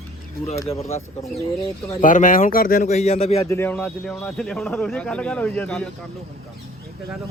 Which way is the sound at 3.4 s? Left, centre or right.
Centre.